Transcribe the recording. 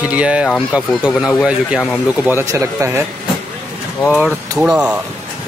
लिया है, आम का फोटो बना हुआ है जो कि आम हम लोग को बहुत अच्छा लगता है। और थोड़ा।